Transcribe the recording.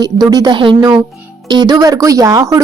ದುಡಿದ ಹೆಣ್ಣು. ಇದುವರೆಗೂ ಯಾವ ಹುಡುಗ.